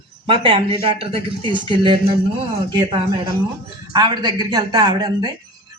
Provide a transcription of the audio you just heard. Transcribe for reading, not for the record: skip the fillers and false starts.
మా family doctor దగ్గరికి తీసుకెళ్ళారు నన్ను, గీతా మేడము. ఆవిడ దగ్గరికి వెళ్తే ఆవిడ అంది,